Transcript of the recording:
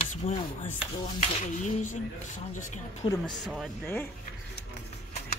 As well as the ones that we're using. So I'm just going to put them aside there.